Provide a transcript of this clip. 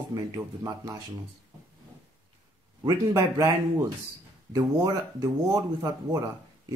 Of the multinationals. Written by Brian Woods, The World Without Water.